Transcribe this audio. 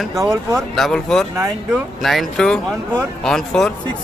44 44 92 92 14 14। 6।